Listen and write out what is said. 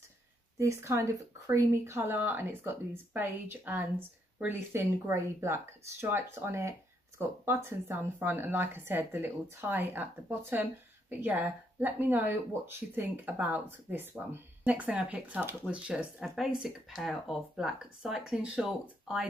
This kind of creamy colour, and it's got these beige and really thin grey black stripes on it. It's got buttons down the front, and like I said, the little tie at the bottom. But yeah, let me know what you think about this one. Next thing I picked up was just a basic pair of black cycling shorts. I